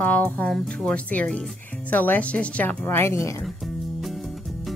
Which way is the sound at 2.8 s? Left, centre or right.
Left.